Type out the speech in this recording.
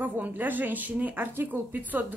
Для женщины, артикул 502.